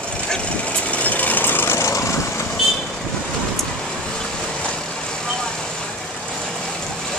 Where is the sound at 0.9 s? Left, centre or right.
Left.